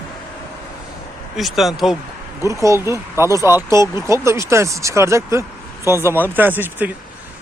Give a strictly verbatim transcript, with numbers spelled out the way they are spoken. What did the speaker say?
Üç tane tavuk gurk oldu. Daha doğrusu altı tavuk gurk oldu da üç tanesi çıkaracaktı son zamanı. Bir tanesi hiçbir tek.